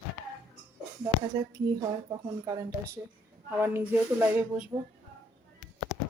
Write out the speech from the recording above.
দেখা যাক কী হয়, কখন কারেন্ট আসে। আবার নিজেও তো লাইভে বসবো।